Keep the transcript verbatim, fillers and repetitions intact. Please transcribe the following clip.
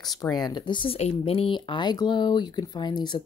Brand. This is a mini eye glow. You can find these at